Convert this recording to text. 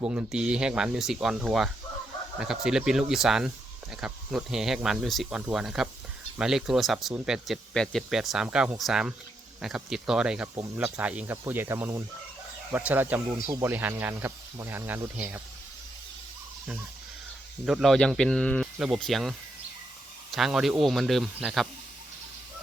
วงดนตรีแหกหมันมิวสิกออนทัวร์ นะครับศิลปินลูกอีสานนะครับรถแห่แหกหมันมิวสิกออนทัวร์นะครับหมายเลขโทรศัพท์ 0878783963 นะครับติดต่อได้ครับผมรับสายเองครับผู้ใหญ่ธรรมนูญ วัชระจำรูนผู้บริหารงานครับบริหารงานรถแห่ครับ รถเรายังเป็นระบบเสียง ช้างออดิโอเหมือนเดิมนะครับ